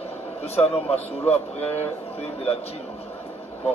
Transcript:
Tosala no masolo, après toyebela Chino. Bon.